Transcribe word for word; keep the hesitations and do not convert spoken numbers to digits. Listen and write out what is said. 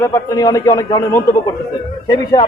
ব্যাপারটা নিয়ে অনেকে অনেক ধরনের মন্তব্য করতেছে, সে বিষয়ে।